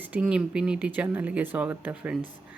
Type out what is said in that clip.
Sting ಇಂಪಿನಿಟಿ ಚಾನಲ್ಗೆ ಸ್ವಾಗತ friends.